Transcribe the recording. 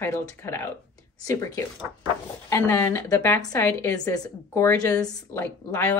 Title to cut out. Super cute. And then the backside is this gorgeous like lilac.